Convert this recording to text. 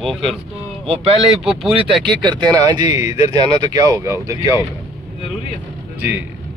वो फिर वो पहले ही पूरी तहकीक करते हैं ना, हाँ जी इधर जाना तो क्या होगा, उधर क्या होगा। जरूरी है। जी।